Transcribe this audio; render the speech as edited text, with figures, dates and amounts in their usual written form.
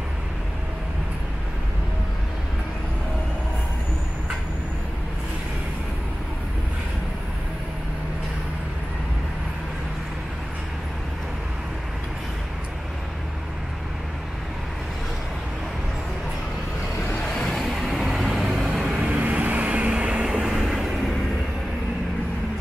(no speech)